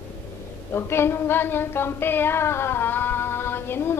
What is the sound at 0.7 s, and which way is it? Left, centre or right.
Female singing, left.